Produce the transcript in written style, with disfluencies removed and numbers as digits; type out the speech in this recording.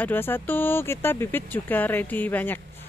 21 kita bibit juga ready banyak.